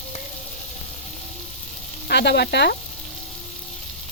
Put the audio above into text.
আদা বাটা।